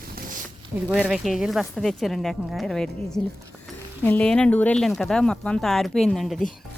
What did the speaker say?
ఇదిగో 20 కేజీలు బస్తా తెచ్చారండి ఏకంగా 25 కేజీలు. నేను లేనండి, ఊరెళ్ళాను కదా, మొత్తం అంతా ఆరిపోయిందండి అది.